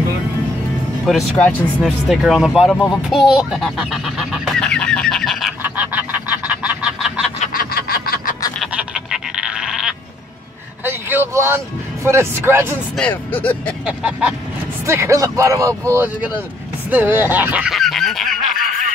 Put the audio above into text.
Put a scratch and sniff sticker on the bottom of a pool. You go blonde, put a scratch and sniff sticker on the bottom of a pool. She's gonna sniff it.